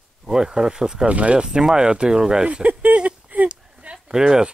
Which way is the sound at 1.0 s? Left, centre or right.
Right.